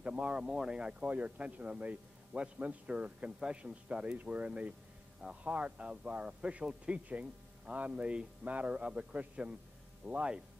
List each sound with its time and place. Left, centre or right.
0.0 s speech: centre